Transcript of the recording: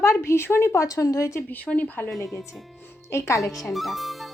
আবার ভীষণই পছন্দ হয়েছে, ভীষণই ভালো লেগেছে এই কালেকশানটা।